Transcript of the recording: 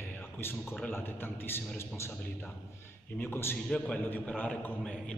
A cui sono correlate tantissime responsabilità. Il mio consiglio è quello di operare come il